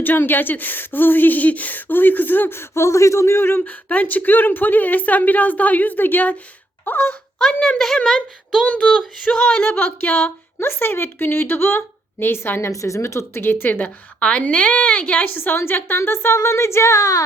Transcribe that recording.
Hocam gerçekten. Uy, uy kızım vallahi donuyorum. Ben çıkıyorum Poli, sen biraz daha yüz de gel. Aa, annem de hemen dondu. Şu hale bak ya. Nasıl evet günüydü bu? Neyse annem sözümü tuttu getirdi. Anne gel şu salıncaktan da sallanacağız.